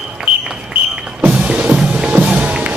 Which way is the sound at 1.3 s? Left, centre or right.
Right.